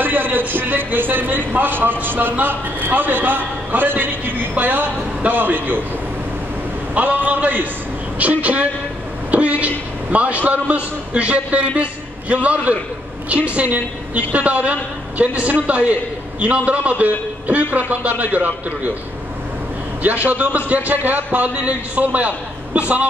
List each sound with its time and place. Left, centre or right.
0.0 s speech: right
7.0 s a man's voice: right
9.3 s a sound: right
10.1 s a man's voice: right
20.2 s a man's voice: right